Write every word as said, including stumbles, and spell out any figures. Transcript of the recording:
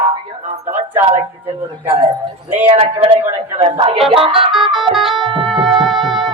நான் தவச்சாலைக்கு செல்வதற்காக நீ எனக்கு விடை கொடுக்க வேண்டாம்.